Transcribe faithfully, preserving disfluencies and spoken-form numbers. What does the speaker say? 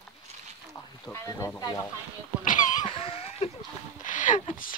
And then this guy behind me is one of us. That's